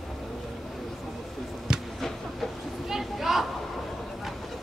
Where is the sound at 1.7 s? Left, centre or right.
Centre.